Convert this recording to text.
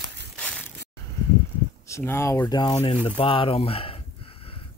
So now we're down in the bottom.